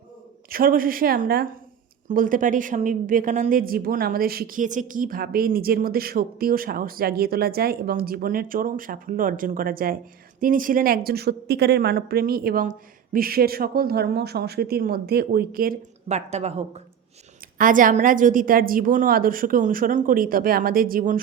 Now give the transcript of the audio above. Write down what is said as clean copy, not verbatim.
সর্বশেষে আমরা বলতে পারি, স্বামী বিবেকানন্দের জীবন আমাদের শিখিয়েছে কীভাবে নিজের মধ্যে শক্তি ও সাহস জাগিয়ে তোলা যায় এবং জীবনের চরম সাফল্য অর্জন করা যায়। তিনি ছিলেন একজন সত্যিকারের মানবপ্রেমী এবং বিশ্বের সকল ধর্ম সংস্কৃতির মধ্যে ঐক্যের বার্তাবাহক। আজ আমরা যদি তার জীবন ও আদর্শকে অনুসরণ করি, তবে আমাদের জীবন।